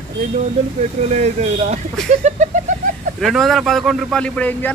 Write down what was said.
200 petrol అవుతుందిరా. 211 రూపాయలు. ఇప్పుడు ఏం చేయాలి?